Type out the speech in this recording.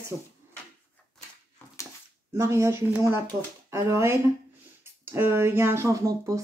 Mariage, union, la porte. Alors elle, il y a un changement de poste.